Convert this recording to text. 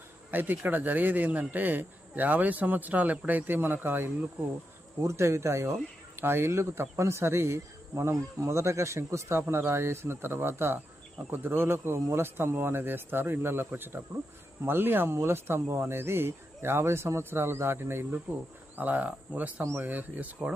అయితే ఇక్కడ జరిగేది ఏంటంటే 50 సంవత్సరాలు ఎప్పుడైతే మనకు ఆ ఇల్లుకు పూర్తి అవుతాయో ఆ ఇల్లుకు తప్పనిసరి మనం మొదటగా శంకుస్థాపన రాయేసిన తర్వాత కొద్ది రోజులకు మూలస్తంభం అనేది వేస్తారు. ఇళ్ళల్లోకి వచ్చేటప్పుడు మళ్ళీ ఆ మూలస్తంభం అనేది 50 సంవత్సరాలు దాటిన ఇల్లుకు అలా మూలస్తంభం వేసుకోవడం.